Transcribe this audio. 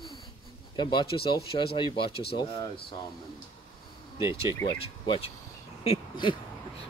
Come bite yourself. Show us how you bite yourself. No, Simon. There, check, watch, watch.